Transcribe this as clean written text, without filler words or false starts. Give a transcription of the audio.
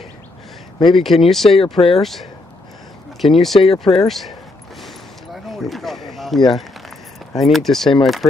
Maybe can you say your prayers? Can you say your prayers? I know what you're talking about. Yeah, I need to say my prayers.